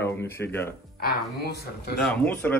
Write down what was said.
Нифига. А, мусор. Точно. Да, мусор.